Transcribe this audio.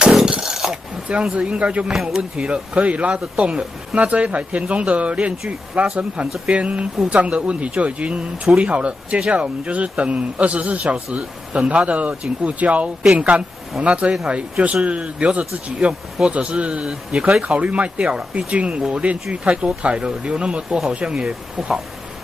哦，这样子应该就没有问题了，可以拉得动了。那这一台田中的链锯拉伸盘这边故障的问题就已经处理好了。接下来我们就是等24小时，等它的紧固胶变干。哦，那这一台就是留着自己用，或者是也可以考虑卖掉了。毕竟我链锯太多台了，留那么多好像也不好。